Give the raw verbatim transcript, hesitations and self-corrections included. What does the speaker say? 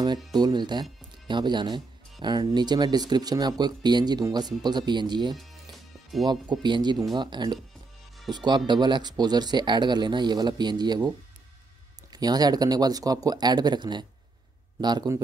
में टूल मिलता है, यहाँ पे जाना है। एंड नीचे मैं डिस्क्रिप्शन में आपको एक P N G दूंगा, सिंपल सा P N G है वो, आपको P N G दूंगा। एंड उसको आप डबल एक्सपोजर से ऐड कर लेना, ये वाला P N G है वो। यहाँ से ऐड करने के बाद इसको आपको ऐड पे रखना है, डार्क वन पे।